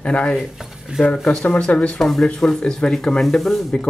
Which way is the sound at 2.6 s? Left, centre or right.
Centre.